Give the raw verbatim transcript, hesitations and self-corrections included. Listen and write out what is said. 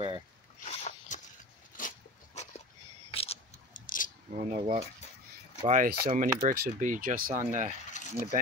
I don't know what, why so many bricks would be just on the, in the bank.